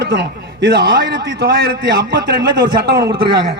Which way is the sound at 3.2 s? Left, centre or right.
Right.